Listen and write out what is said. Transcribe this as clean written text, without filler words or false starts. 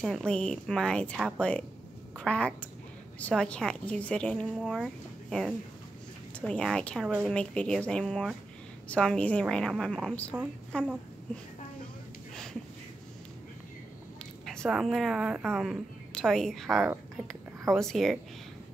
Recently, my tablet cracked, so I can't use it anymore, and so yeah, I can't really make videos anymore. So I'm using right now my mom's phone. Hi, Mom. So I'm gonna tell you how I was here.